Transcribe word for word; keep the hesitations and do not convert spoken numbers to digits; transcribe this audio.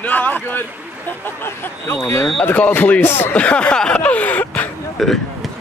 No, I'm good. Come on, man. I have to call the police.